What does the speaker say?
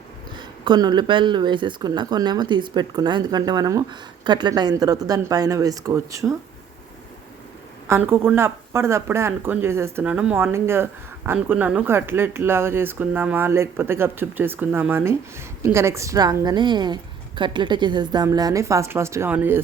కొన్ని ఉల్లిపాయలు వేసేసుకున్నా, కొన్ని ఏమో తీసి పెట్టుకున్నా, ఎందుకంటే మనము కట్లెట్ అయిన తర్వాత దానిపైన వేసుకోవచ్చు. అనుకోకుండా అప్పటిదప్పుడే అనుకొని చేసేస్తున్నాను. మార్నింగ్ అనుకున్నాను కట్లెట్ లాగా చేసుకుందామా లేకపోతే గప్చుప్ చేసుకుందామా అని. ఇంకా నెక్స్ట్ రాగానే కట్లెటే చేసేద్దాంలే అని ఫాస్ట్ ఫాస్ట్గా అవన్నీ.